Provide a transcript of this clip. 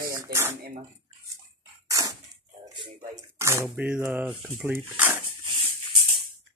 That'll be the complete.